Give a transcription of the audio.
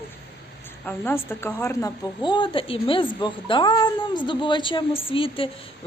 А в нас така гарна погода, і ми з Богданом, здобувачем освіти,